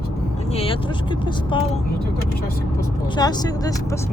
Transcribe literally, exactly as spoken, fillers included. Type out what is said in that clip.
Ні, я трошки поспала. Ну, ти так часик поспала. Часик десь поспала.